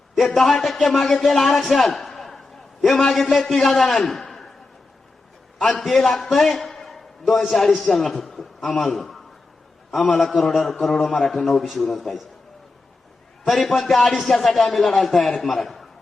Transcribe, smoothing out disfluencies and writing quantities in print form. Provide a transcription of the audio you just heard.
ते 10% मागितलेलं आरक्षण हे मागितलंय तिघा जणांनी आणि ते लागतंय 200-250 फक्त. आम्हाला करोडो करोडो मराठ्यांना ओबीसी पाहिजे, तरी पण त्या 250साठी आम्ही लढायला तयार आहेत मराठा.